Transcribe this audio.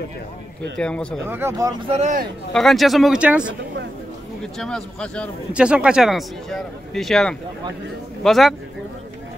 4,5ga so'radi. Aka, bormisizlar ey? Qancha so'm o'gichangiz? O'gicha emas, bu qacharim. Necha so'm qacharingiz? 5,5. Bozor?